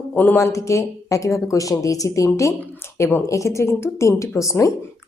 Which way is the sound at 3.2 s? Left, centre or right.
Left.